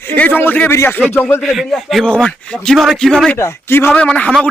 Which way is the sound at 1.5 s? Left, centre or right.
Centre.